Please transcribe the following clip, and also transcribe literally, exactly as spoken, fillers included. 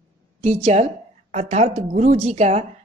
Teacher अर्थात गुरु जी का।